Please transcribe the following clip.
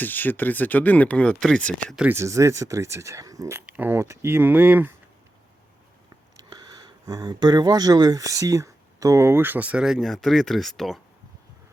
Чи 31, не пам'ятаю, 30, 30, здається, 30. От, і ми переважили всі, то вийшла середня 3300.